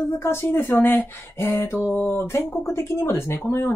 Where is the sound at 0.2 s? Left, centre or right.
Left.